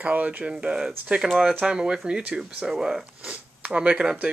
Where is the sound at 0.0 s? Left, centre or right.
Right.